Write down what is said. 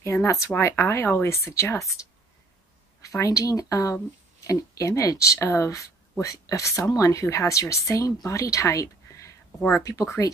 And that's why I always suggest finding an image of someone who has your same body type, or people create